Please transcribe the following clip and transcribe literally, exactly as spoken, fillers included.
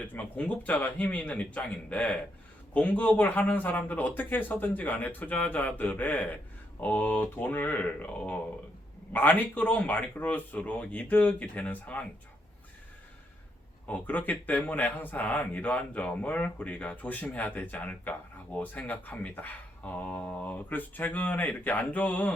공급자가 힘이 있는 입장인데 공급을 하는 사람들은 어떻게 해서든지 간에 투자자들의 어, 돈을 어, 많이 끌어오면 많이 끌어올수록 이득이 되는 상황이죠. 어, 그렇기 때문에 항상 이러한 점을 우리가 조심해야 되지 않을까라고 생각합니다. 어, 그래서 최근에 이렇게 안 좋은